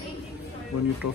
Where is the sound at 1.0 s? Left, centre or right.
Left.